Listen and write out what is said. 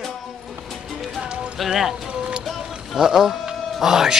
Look at that. Uh-oh. Oh,